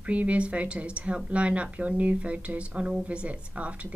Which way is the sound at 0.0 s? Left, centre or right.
Centre.